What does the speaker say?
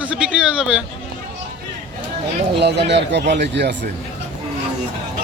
বিক্রি হয়ে যাবে। আল্লাহ জানে আর কপালে কি আছে।